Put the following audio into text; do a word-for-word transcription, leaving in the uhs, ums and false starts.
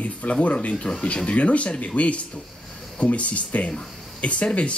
Che lavorano dentro a quei centri. A noi serve questo come sistema e serve.